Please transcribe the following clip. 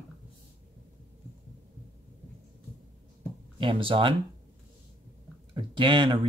Amazon. Again, a